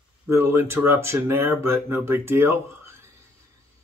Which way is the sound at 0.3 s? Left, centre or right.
Centre.